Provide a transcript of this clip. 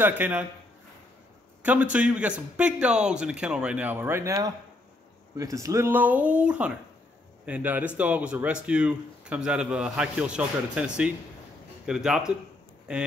Out K9. Coming to you, we got some big dogs in the kennel right now, but right now, we got this little old hunter. And this dog was a rescue, comes out of a high kill shelter out of Tennessee, got adopted.